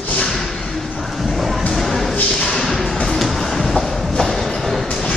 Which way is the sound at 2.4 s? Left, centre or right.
Centre.